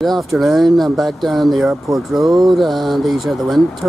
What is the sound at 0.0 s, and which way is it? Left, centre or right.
Speech, centre.